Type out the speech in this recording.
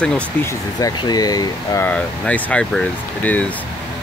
Single species is actually a nice hybrid. It is